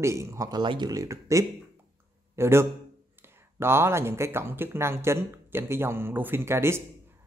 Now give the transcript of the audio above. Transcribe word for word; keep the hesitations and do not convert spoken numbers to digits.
Điện hoặc là lấy dữ liệu trực tiếp đều được. Đó là những cái cổng chức năng chính trên cái dòng Dolphin Caddis.